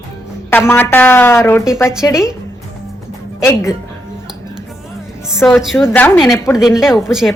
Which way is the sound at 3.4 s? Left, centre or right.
Centre.